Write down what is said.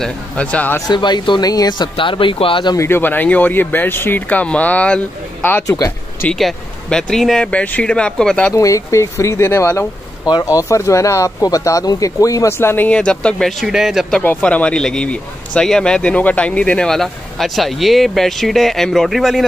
अच्छा, आसिफ भाई तो नहीं है, सत्तार भाई को आज हम वीडियो बनाएंगे। और ये बेडशीट का माल आ चुका है, ठीक है, बेहतरीन है बेडशीट। मैं आपको बता दूं एक पे एक फ्री देने वाला हूं और ऑफ़र जो है ना आपको बता दूं कि कोई मसला नहीं है, जब तक बेडशीट है जब तक ऑफ़र हमारी लगी हुई है, सही है। मैं दिनों का टाइम नहीं देने वाला। अच्छा, ये बेडशीट है एम्ब्रॉयडरी वाली।